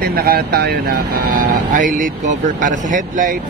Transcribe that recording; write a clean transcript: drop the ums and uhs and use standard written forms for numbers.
Naka eyelid cover para sa headlights.